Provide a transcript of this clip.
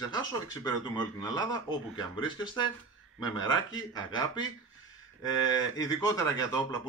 Ξεχάσω, εξυπηρετούμε όλη την Ελλάδα, όπου και αν βρίσκεστε, με μεράκι, αγάπη. Ειδικότερα για τα όπλα που